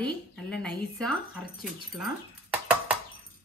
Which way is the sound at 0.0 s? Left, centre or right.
Centre.